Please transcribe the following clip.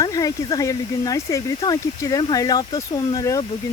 Herkese hayırlı günler sevgili takipçilerim, hayırlı hafta sonları. Bugün